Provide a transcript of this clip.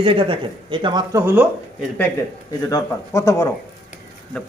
এই যে এটা দেখেন, এটা মাত্র হলো এই যে প্যাকেট, এই যে ডরপার কত বড়।